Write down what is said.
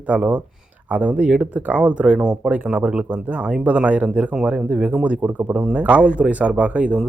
அதை வந்து எடுத்து காவல்துறையிடம் ஒப்படைக்கும் நபர்களுக்கு வந்து 50,000 திர்ஹம் வரை வந்து வெகுமதி கொடுக்கப்படும்னு காவல்துறை சார்பாக இது வந்து.